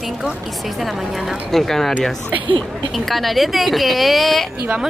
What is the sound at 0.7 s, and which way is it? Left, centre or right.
Speech, centre.